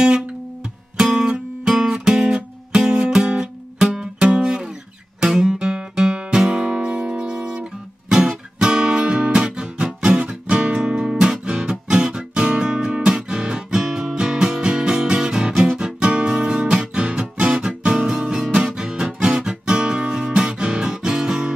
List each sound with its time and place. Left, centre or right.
1.0 s music: centre
5.2 s guitar: centre
6.3 s music: centre
15.8 s guitar: centre
16.9 s music: centre
17.6 s guitar: centre
18.8 s music: centre
19.0 s guitar: centre